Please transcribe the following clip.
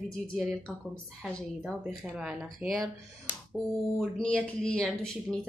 الفيديو ديالي يلقاكم بصحة جيدة وبخير وعلى خير. والبنيات اللي عنده شي بنيته.